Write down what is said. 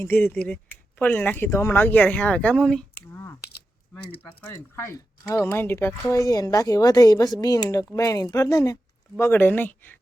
ધીરે ધીરે ફોલી નાખી તો હમણાં 11 આવે કા મમ્મી? હા, માંડી પાક કરીને ખાઈ. હવે માંડી પાક ખવાઈ જાય અને બાકી વધે એ બસ બીન બેણીને ભરી દે ને, બગડે નહીં.